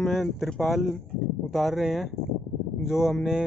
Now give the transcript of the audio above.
में तिरपाल उतार रहे हैं जो हमने।